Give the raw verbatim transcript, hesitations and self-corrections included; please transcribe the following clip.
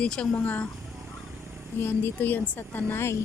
Din siyang mga, ayan, dito yan sa Tanay.